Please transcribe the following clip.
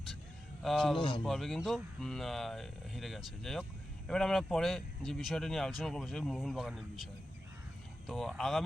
পর্বে কিন্তু হেরে গেছে। যাই হোক, এবার আমরা পরে যে বিষয়টা নিয়ে আলোচনা করবো সেটা মোহনবাগানের বিষয়। তো আগামী।